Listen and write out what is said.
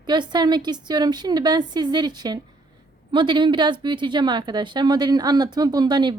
Göstermek istiyorum. Şimdi ben sizler için modelimi biraz büyüteceğim arkadaşlar. Modelin anlatımı bundan ibaret.